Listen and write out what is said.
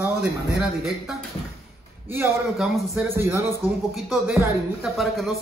De manera directa. Y ahora lo que vamos a hacer es ayudarnos con un poquito de harinita para que no